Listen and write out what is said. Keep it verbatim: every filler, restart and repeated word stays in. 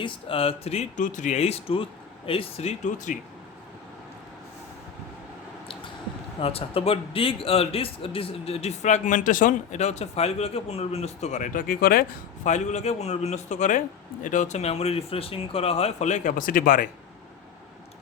Three two three H two H three two three. আচ্ছা, তারপর ডিগ disk defragmentation, এটা হচ্ছে ফাইলগুলোকে পুনর্বিন্যস্ত করে। এটা কী করে? ফাইলগুলোকে পুনর্বিন্যস্ত করে। এটা হচ্ছে মেমোরি রিফ্রেশিং করা হয়, ফলে ক্যাপাসিটি বাড়ে।